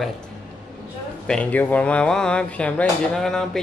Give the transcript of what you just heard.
Thank you for my wife. Siyempre, hindi na ka.